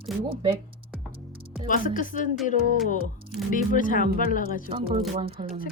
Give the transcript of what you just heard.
그리고 맥. 마스크 쓴 뒤로 립을 잘 안 발라가지고 난 그래도 많이 발랐는데.